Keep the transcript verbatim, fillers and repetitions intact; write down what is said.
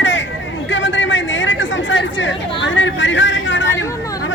മുഖ്യമന്ത്രിയുമായി നേരിട്ട് സംസാരിച്ച് അതിനൊരു പരിഹാരം കാണാനും.